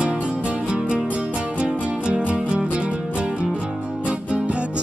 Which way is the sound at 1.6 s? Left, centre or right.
Right.